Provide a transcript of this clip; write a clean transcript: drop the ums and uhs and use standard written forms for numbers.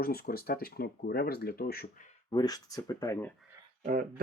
Можна скористатись кнопкою реверс для того, щоб вирішити це питання.